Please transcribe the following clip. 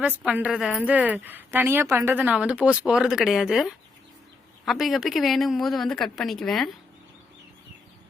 Harvest பண்ணுறத வந்து தனியாக பண்ணுறதை நான் வந்து போஸ்ட் போடுறது கிடையாது. அப்பைக்கு அப்பைக்கு வேணும் போது வந்து கட் பண்ணிக்குவேன்.